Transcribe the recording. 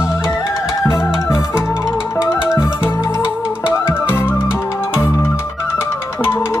(no speech)